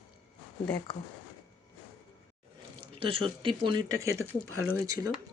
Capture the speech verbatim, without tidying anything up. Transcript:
দেখো। তো সত্যি পনিরটা খেতে খুব ভালো হয়েছিল।